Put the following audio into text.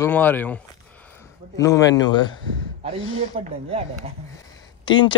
मारे हूँ, new menu है। अरे ये पढ़ेंगे आड़े। तीन।